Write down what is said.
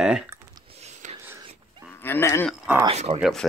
And then, oh, I've got to get up.